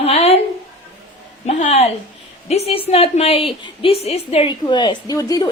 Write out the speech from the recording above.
Mahal? Mahal. This is not my, this is the request. Do